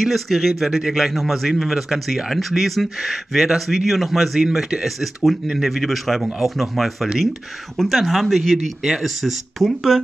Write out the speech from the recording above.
Gerät werdet ihr gleich nochmal sehen, wenn wir das Ganze hier anschließen. Wer das Video nochmal sehen möchte, es ist unten in der Videobeschreibung auch nochmal verlinkt. Und dann haben wir hier die Air Assist Pumpe.